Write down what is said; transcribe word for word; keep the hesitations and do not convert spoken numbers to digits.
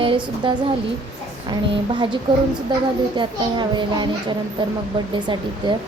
तयारीसुद्धा झाली आणि भाजी करूनसुद्धा झाली होती आत्ता ह्या वेळेला. आणि याच्यानंतर मग बड्डेसाठी ते.